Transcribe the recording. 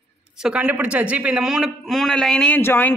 So கண்டுபிடிச்சாச்சு. இப்போ இந்த மூணு லைனையும் ஜாயின்.